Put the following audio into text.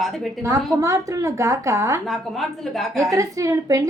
నా కుమార్తెలను గాక నా కుమార్తెలు గాక ఇతర స్త్రీలను పెండ్లి.